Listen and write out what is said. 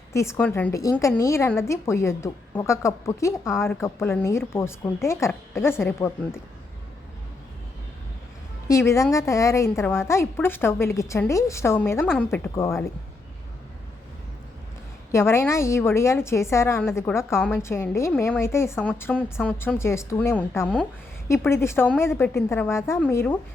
తీసుకొని రండి. ఇంకా నీరు అన్నది పోయొద్దు. ఒక కప్పుకి 6 కప్పుల నీరు పోసుకుంటే కరెక్ట్గా సరిపోతుంది. ఈ విధంగా తయారైన తర్వాత ఇప్పుడు స్టవ్ వెలిగించండి. స్టవ్ మీద మనం పెట్టుకోవాలి. ఎవరైనా ఈ వడియాలు చేశారా అన్నది కూడా కామెంట్ చేయండి. మేమైతే ఈ సంవత్సరం సంవత్సరం చేస్తూనే ఉంటాము. ఇప్పుడు ఇది స్టవ్ మీద పెట్టిన తర్వాత మీరు